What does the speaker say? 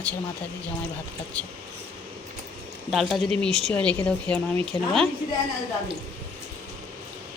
মাছের মাথা দিয়ে জামাই ভাত খাচ্ছে। ডালটা যদি মিষ্টি হয় রেখে দাও, খেও না, আমি খেয়ে নেবো, হ্যাঁ?